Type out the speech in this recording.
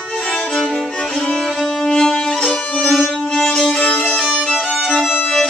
(no speech)